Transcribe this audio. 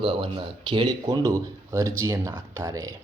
ಕೇಳಿಕೊಂಡು ಅರ್ಜಿಯನ್ನು ಹಾಕ್ತಾರೆ.